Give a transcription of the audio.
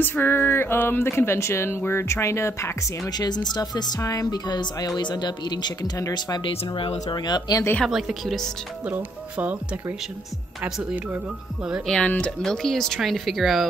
For the convention, we're trying to pack sandwiches and stuff this time because I always end up eating chicken tenders 5 days in a row and throwing up. And they have like the cutest little fall decorations. Absolutely adorable. Love it. And Milky is trying to figure out